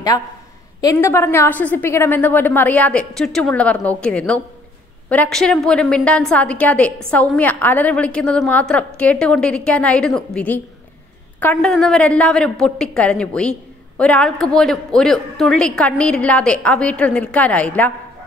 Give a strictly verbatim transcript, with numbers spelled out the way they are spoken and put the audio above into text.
എന്ത് പറഞ്ഞ് ആശ്വസിപ്പിക്കണമെന്ന് പോലും അറിയാതെ ചുറ്റുമുള്ളവർ നോക്കി നിന്നു. ഒരക്ഷരം പോലും മിണ്ടാൻ സാധിക്കാതെ സൗമ്യ അലറി വിളിക്കുന്നത് മാത്രം കേട്ടുകൊണ്ടിരിക്കാനായിരുന്നു വിധി. കണ്ടുനിന്നവരെല്ലാവരും പൊട്ടിക്കരഞ്ഞുപോയി. ഒരാൾക്ക് പോലും ഒരു തുള്ളി കണ്ണീരില്ലാതെ ആ വീട്ടിൽ നിൽക്കാനായില്ല.